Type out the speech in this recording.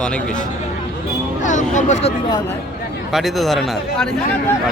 অনেক বেশি। কম বেশ করে দিবা হয়। পাটি তো ধরে না আর।